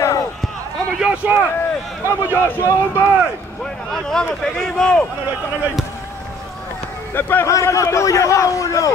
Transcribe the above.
¡Vamos, Joshua! ¡Vamos, Joshua, hombre! Vamos, vamos, seguimos. Páralo ahí, páralo ahí. Despeja, Marco tuyo, va uno.